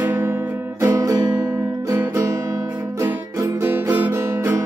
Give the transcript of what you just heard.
(no speech)